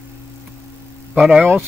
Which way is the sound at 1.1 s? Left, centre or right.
Centre.